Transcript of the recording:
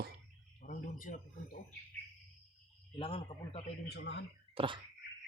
Parang doon siya pupunta oh. Kailangan makapunta tayo doon sa unahan. Tara.